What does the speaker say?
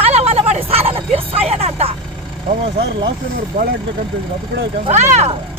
ಸಾಲ ಮಾಡಿ ಸಾಲನ ತೀರ್ಸಾಯನ ಅಂತ. Sir, last time ಅವ್ರು ಬಾಳೆ ಹಾಕ್ಬೇಕಂತ ಇದ್ರು, ಅದು ಕೂಡ ಕ್ಯಾನ್ಸಲ್.